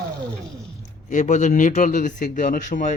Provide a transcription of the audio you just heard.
এরপর যদি নিউট্রাল যদি চেক দেয়, অনেক সময়।